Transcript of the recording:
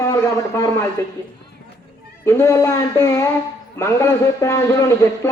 కాబట్టి ఫార్మాలిటీకి. ఎందువల్ల అంటే మంగళసూత్రాన్ని చూడండి ఎట్లా.